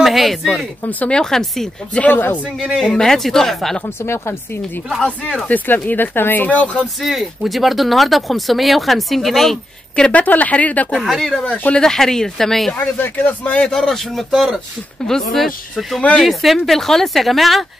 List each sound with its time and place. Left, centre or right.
0.0 s speech: centre
0.8 s speech: left
1.1 s speech: centre
2.1 s speech: left
2.8 s speech: centre
3.8 s speech: left
5.5 s speech: left
7.0 s speech: centre
10.1 s speech: left
11.0 s speech: centre
11.4 s speech: left
11.7 s speech: centre
12.7 s speech: left
13.7 s speech: centre